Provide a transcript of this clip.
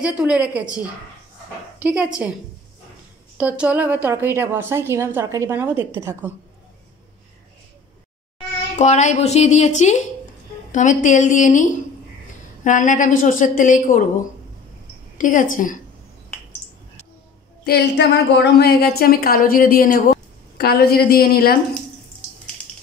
যে তুলে রেখেছি, ঠিক আছে। তো চলো এবার তরকারিটা বসাই, কীভাবে তরকারি বানাবো দেখতে থাকো। কড়াই বসিয়ে দিয়েছি, তো আমি তেল দিয়ে নিই। রান্নাটা আমি সর্ষের তেলেই করব, ঠিক আছে। তেলটা আমার গরম হয়ে গেছে, আমি কালো জিরে দিয়ে নেব। কালো জিরে দিয়ে নিলাম।